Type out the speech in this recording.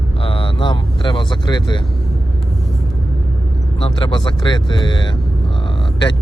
Нам треба закрити 5.